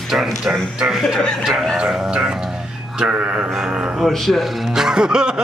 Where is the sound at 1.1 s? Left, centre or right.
Centre.